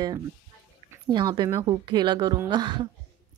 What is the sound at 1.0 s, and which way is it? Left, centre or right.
A woman's voice, centre.